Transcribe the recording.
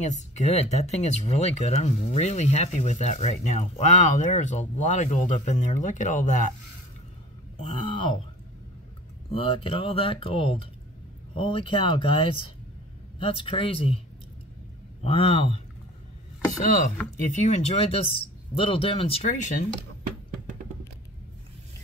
Is good. That thing is really good. I'm really happy with that right now. Wow, there's a lot of gold up in there. Look at all that. Wow. Look at all that gold. Holy cow, guys. That's crazy. Wow. So, if you enjoyed this little demonstration,